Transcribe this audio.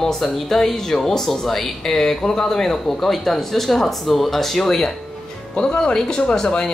モンスター2体以上を素材。このカード名の効果は一旦一度しか発動、使用できない。このカードがリンク召喚した場合に